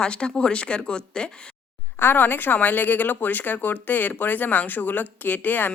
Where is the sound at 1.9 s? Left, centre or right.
Left.